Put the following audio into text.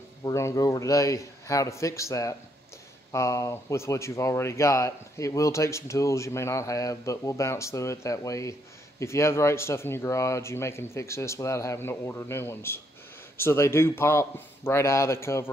We're going to go over today how to fix that with what you've already got. It will take some tools you may not have, but we'll bounce through it that way. If you have the right stuff in your garage, you may can fix this without having to order new ones. So they do pop right out of the cover.